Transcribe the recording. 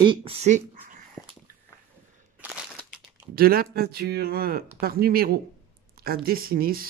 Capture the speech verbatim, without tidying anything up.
Et c'est de la peinture par numéro à dessiner.